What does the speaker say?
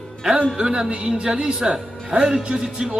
En önemli inceliği ise herkes için.